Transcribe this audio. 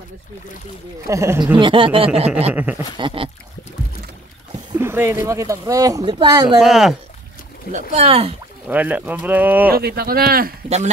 Pre, hindi makita pre. Wala pa. Wala pa. Wala pa. Wala pa bro. Yo, kita ko na. Kita mo na.